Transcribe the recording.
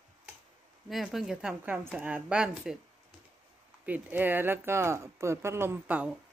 แม่เพิ่งจะทำความสะอาดบ้านเสร็จ ปิดแอร์แล้วก็เปิดพัดลมเป่า